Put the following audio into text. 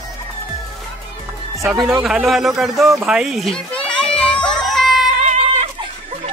सभी लोग hello hello कर दो भाई।